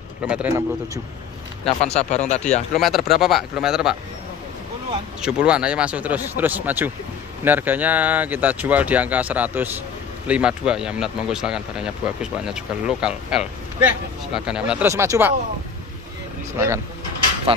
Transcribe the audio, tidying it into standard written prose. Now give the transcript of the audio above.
Kilometernya 67. Ini Avanza bareng tadi ya. Kilometer berapa, Pak? Kilometer, Pak? 70-an. 70-an. Ayo masuk terus, terus maju. Ini harganya kita jual di angka 152 ya. Minat monggo silakan, barangnya bagus, barangnya juga lokal L. Silakan ya minat. Terus maju, Pak. Silakan.